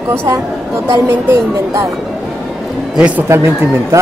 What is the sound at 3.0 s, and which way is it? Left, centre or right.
Speech, centre.